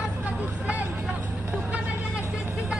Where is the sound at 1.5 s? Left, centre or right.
Centre.